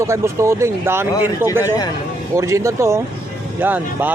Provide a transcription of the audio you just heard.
Kay Boss Toding, daming ginto, guys, oh. Original to, oh. Yan.